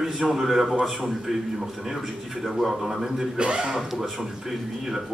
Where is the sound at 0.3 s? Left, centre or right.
Centre.